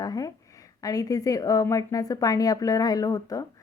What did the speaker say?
आहे. आणि इथे जे मटणाचं पाणी आपलं राहिलं होतं.